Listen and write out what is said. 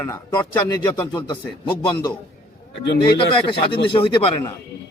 না, টর্চার নির্যাতন চলতেছে, মুখ বন্ধ। এটা তো একটা স্বাধীন দেশে হইতে পারে না।